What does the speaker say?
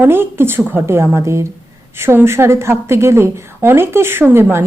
অনেক কিছু ঘটে আমাদের। সংসারে থাকতে গেলে অনেকের সঙ্গে মানিয়ে।